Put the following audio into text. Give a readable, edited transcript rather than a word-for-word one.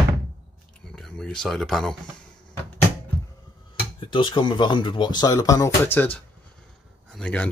Again with your solar panel. It does come with a 100 watt solar panel fitted. And again,